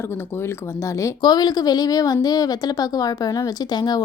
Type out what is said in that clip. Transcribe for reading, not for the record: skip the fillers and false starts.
இருக்கும் இந்த கோவிலுக்கு வந்தாலே. கோவிலுக்கு வெளியவே வந்து வெத்தலை பாக்கு வாழைப்பழம்லாம் வச்சு தேங்காய்.